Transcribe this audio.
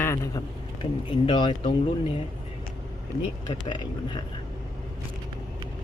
นะครับ เป็น Android ตรงรุ่นนี้ แบบนี้แปะๆอยู่นะฮะ